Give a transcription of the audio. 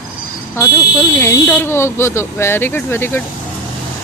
ಅದು ಫುಲ್ ಎಂಡ್ವರೆಗೂ ಹೋಗ್ಬೋದು. Very good, very good.